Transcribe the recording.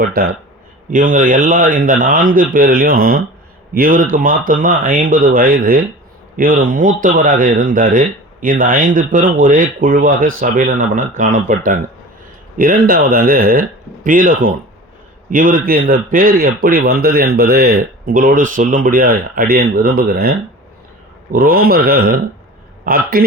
பட்டார். இவங்க எல்லா இந்த 4 பேரிலையும் இவருக்கு மாத்திரம்தான் 50 வயது. இவர் மூத்தவராக இருந்தார். இந்த 5 பேரும் ஒரே குழுவாக சபையில் நம்ம காணப்பட்டாங்க. இரண்டாவதாக பீலகோன். இவருக்கு இந்த பேர் எப்படி வந்தது என்பதை உங்களோடு சொல்லும்படியாக அடியேன் விரும்புகிறேன். ரோமர்கள் அக்னி